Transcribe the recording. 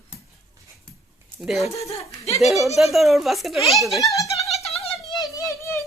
দে দে, ওটা তোর ওর বাস্কেটের মধ্যে দে।